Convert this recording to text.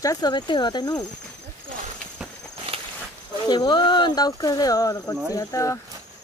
Trái sửa với tiểu tay nu. Thì bố đau cơ rồi, còn chia tao.